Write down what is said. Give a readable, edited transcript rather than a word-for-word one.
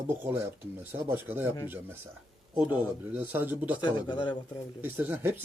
Bu kola yaptım mesela. Başka da yapmayacağım mesela. O da olabilir. Ya sadece bu da kalabilir. İstediğin kadar batırabiliyorsun. İstersen hepsini.